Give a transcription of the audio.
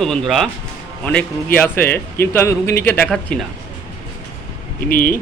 বন্ধুরা, অনেক রুগী আছে, কিন্তু আমি রুগিনীকে দেখাচ্ছি না। ইনি।